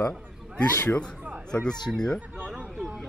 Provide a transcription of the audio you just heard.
Diş yok. Sakız çiğniyor.